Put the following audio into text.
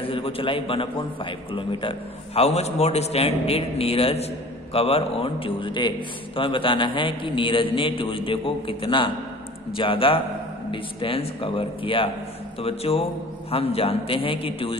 को चलाई 1/5 kilometre. How much more distance did Neeraj cover on Tuesday? तो हमें बताना है कि नीरज ने ट्यूसडे को कितना ज़्यादा डिस्टेंस कवर किया। तो बच्चों, हम जानते हैं कि ट्यूसडे।